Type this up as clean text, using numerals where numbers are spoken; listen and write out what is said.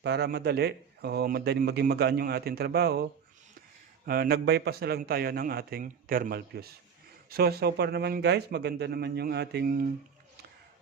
Para madali o madali maging magaan yung ating trabaho, nag-bypass na lang tayo ng ating thermal fuse. So far naman guys, maganda naman yung ating